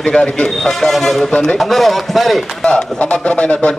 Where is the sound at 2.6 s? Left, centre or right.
Left.